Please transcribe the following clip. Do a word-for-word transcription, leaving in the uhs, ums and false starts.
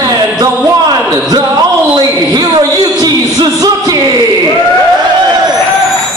And the one, the only Hiroyuki Suzuki!